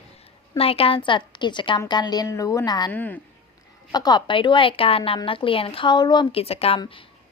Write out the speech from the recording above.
ในการจัดกิจกรรมการเรียนรู้นั้น ประกอบไปด้วยการนำนักเรียนเข้าร่วมกิจกรรม